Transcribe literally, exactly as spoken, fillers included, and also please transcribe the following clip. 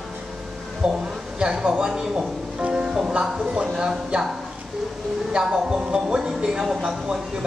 ผมอยากจะบอกว่านี่ผมผมรักทุกคนนะครับอยาก อยากบอกผมผมพูดจริงๆนะผมรักทุกคนคือ